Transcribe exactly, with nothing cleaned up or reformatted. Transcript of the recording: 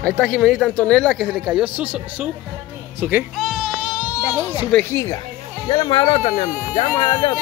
Ahí está Jimenita Antonella, que se le cayó su, su, su, ¿su qué? Vejiga. Su vejiga. Ya le vamos a dar otra, mi amor. Ya vamos a darle otra.